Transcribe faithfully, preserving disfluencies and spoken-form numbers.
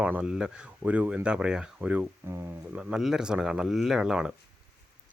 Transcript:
നല്ല ഒരു എന്താ പറയുക, ഒരു നല്ല രസമാണ് കാണാൻ, നല്ല വെള്ളമാണ്.